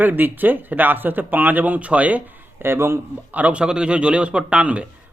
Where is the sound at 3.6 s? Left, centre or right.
Centre.